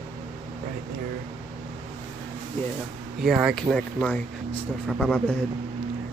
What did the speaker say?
Right there. Yeah, I connect my stuff right by my bed.